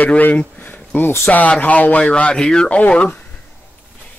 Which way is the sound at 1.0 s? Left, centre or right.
Left.